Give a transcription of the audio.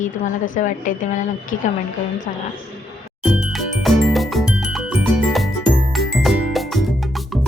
तुम्हाला कसं वाटते ते मला नक्की कमेंट करून सांगा.